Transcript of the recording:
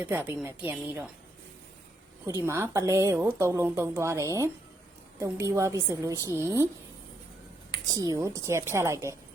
ပြပေးမယ်ပြန်ပြီးတော့ခုဒီမှာပလဲကိုသုံးလုံးသုံးသွားတယ်သုံးပြီးသွားပြီဆိုလို့ရှိရင်ချီကိုတစ်ချက်ဖြတ်လိုက်တယ်။